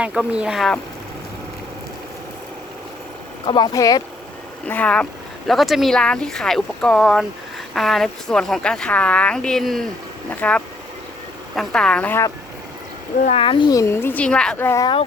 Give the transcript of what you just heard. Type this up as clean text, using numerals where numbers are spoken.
ก็มีนะครับ กระบองเพชร นะครับ แล้วก็จะมีร้านที่ขายอุปกรณ์ ในส่วนของกระถางดินนะครับ ต่างๆนะครับ ร้านหินจริงๆแล้ว